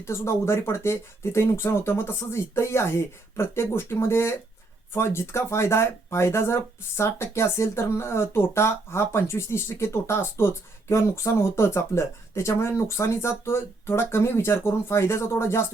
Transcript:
तिथंसुद्धा उधारी पडते, तिथेही नुकसान होतं. मग तसंच इथंही आहे. प्रत्येक गोष्टीमध्ये जितका फायदा आहे, फायदा जर 60% असेल तर तोटा हा 25-30% तोटा असतोच किंवा नुकसान होतंच आपलं. त्याच्यामुळे नुकसानीचा तो थोडा कमी विचार करून फायद्याचा थोडा जास्त.